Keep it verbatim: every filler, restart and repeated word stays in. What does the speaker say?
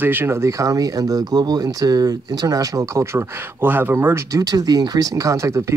Of the economy and the global inter- international culture will have emerged due to the increasing contact of people.